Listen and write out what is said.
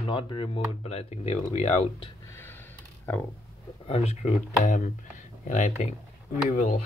Not be removed, but I think they will be out. I will unscrewed them, and I think we will